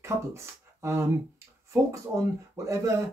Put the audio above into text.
Couples, focus on whatever